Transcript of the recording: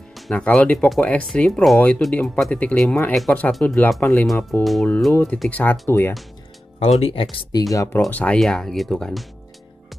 Nah, kalau di Poco X3 Pro itu di 4.5 ekor 1850.1 ya. Kalau di X3 Pro saya gitu kan.